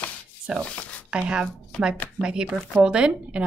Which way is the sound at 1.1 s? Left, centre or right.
Centre.